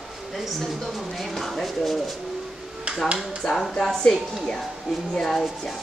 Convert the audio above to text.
人生多么美好。那个昨昏佮细记啊，𪜶遐咧食。